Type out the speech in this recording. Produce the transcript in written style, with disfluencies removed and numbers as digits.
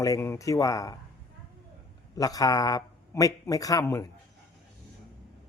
เล็งที่ว่า ราคาไม่ข้ามหมื่น